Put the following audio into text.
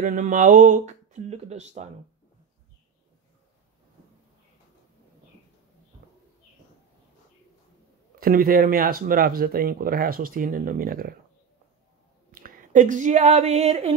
ማወቅ ትልቅ ደስታ ነው። ትንቢተ ኤርምያስ ምዕራፍ 9 ቁጥር 23 ይህንን ነው የሚነግረን። እግዚአብሔር።